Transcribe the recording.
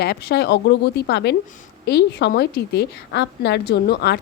ব্যবসায় অগ্রগতি পাবেন। এই সময়টিতে আপনার জন্য।